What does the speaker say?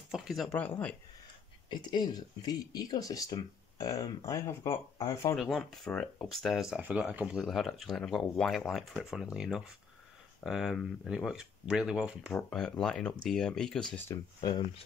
Fuck is that bright light? It is the ecosystem. I found a lamp for it upstairs that I forgot I completely had actually, and I've got a white light for it, funnily enough. And it works really well for lighting up the ecosystem.